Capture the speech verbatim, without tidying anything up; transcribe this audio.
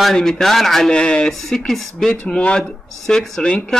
ثاني مثال على ستة bit mod ستة ring.